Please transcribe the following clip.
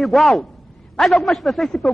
Igual. Mas algumas pessoas se